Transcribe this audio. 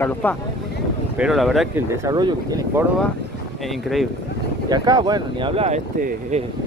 Carlos Paz. Pero la verdad es que el desarrollo que tiene Córdoba es increíble. Y acá, bueno, ni hablar, este es